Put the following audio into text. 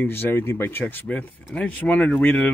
Changes Everything by Chuck Smith. And I just wanted to read a little.